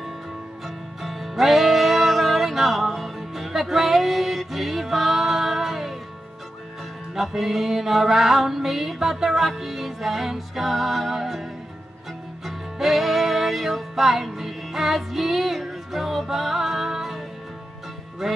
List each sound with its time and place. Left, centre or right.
0.7 s music: centre
7.2 s music: centre
12.4 s music: centre
18.2 s music: centre